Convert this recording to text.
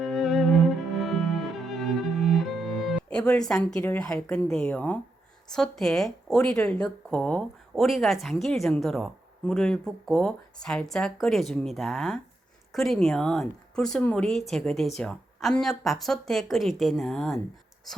애벌 삶기를 할 건데요. 솥에 오리를 넣고 오리가 잠길 정도로 물을 붓고 살짝 끓여줍니다. 그러면 불순물이 제거되죠. 압력밥솥에 끓일 때는